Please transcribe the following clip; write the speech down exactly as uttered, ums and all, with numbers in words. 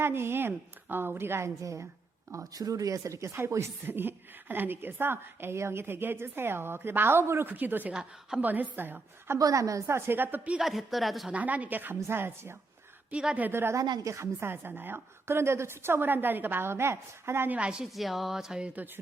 하나님, 어, 우리가 이제 어, 주를 위해서 이렇게 살고 있으니 하나님께서 A형이 되게 해주세요. 근데 마음으로 그 기도 제가 한번 했어요. 한번 하면서 제가 또 B가 됐더라도 저는 하나님께 감사하지요. B가 되더라도 하나님께 감사하잖아요. 그런데도 추첨을 한다니까 마음에 하나님 아시지요. 저희도 주